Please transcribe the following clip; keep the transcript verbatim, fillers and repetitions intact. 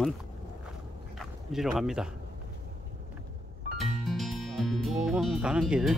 이리로 갑니다. 민보공원 가는 길.